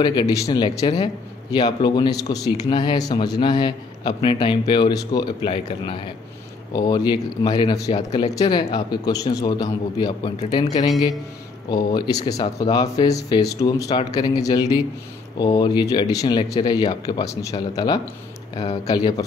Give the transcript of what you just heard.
एक additional lecture है, ये आप लोगों ने इसको सीखना है, समझना है अपने टाइम पे और इसको अप्लाई करना है। और ये एक माहिर नफ्सियात का लेक्चर है, आपके क्वेश्चंस हो तो हम वो भी आपको एंटरटेन करेंगे। और इसके साथ खुदा हाफिज़। फ़ेज़ 2 हम स्टार्ट करेंगे जल्दी, और ये जो एडिशनल लेक्चर है ये आपके पास इंशाअल्लाह ताला कल या परसों।